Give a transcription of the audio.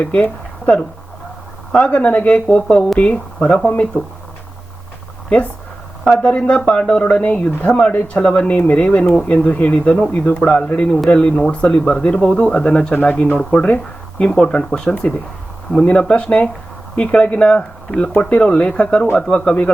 ತರು. ಆಗ ನನಗೆ ಕೋಪವು ಹೊರಹೊಮ್ಮಿತು. ಎಸ್, ಆದ್ದರಿಂದ ಪಾಂಡವರೊಡನೆ ಯುದ್ಧ ಮಾಡಿ ಛಲವನ್ನೇ ಮೆರೆಯುವೆನು ಎಂದು ಹೇಳಿದನು. ಇದು ಕೂಡ ಆಲ್ರೆಡಿ ನೀವು ಇದರಲ್ಲಿ ನೋಟ್ಸಲ್ಲಿ ಬರೆದಿರಬಹುದು, ಅದನ್ನು ಚೆನ್ನಾಗಿ ನೋಡ್ಕೊಳ್ರಿ. ಇಂಪಾರ್ಟೆಂಟ್ ಕ್ವಶನ್ಸ್ ಇದೆ. ಮುಂದಿನ ಪ್ರಶ್ನೆ, ಈ ಕೆಳಗಿನ ಕೊಟ್ಟಿರೋ ಲೇಖಕರು ಅಥವಾ ಕವಿಗಳ.